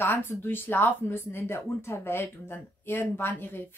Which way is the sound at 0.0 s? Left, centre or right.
Left.